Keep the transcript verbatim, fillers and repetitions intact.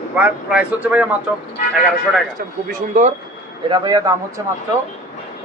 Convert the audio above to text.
Price হচ্ছে ভাইয়া মাত্র এগারোশো টাকা। খুবই সুন্দর। এটা ভাইয়া দাম হচ্ছে মাত্র।